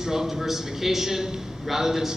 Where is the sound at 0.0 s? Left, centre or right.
Centre.